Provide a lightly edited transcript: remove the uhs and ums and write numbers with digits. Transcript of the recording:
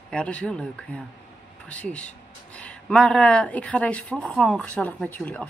Ja, dat is heel leuk, ja. Precies. Maar ik ga deze vlog gewoon gezellig met jullie af.